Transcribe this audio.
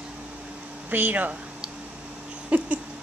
Vader.